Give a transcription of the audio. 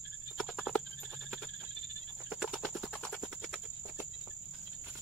(no speech)